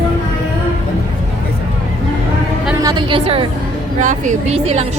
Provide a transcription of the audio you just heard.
Tanong natin kay Sir Rafi, busy lang siya.